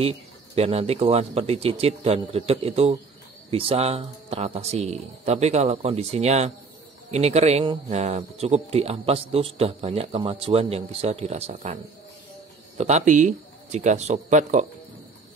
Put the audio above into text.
Biar nanti keluhan seperti cicit dan gredek itu bisa teratasi. Tapi kalau kondisinya ini kering, nah cukup diamplas itu sudah banyak kemajuan yang bisa dirasakan. Tetapi jika sobat kok